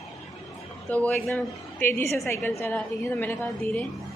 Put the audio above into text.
तो वो एकदम तेज़ी से साइकिल चला रही है, तो मैंने कहा धीरे।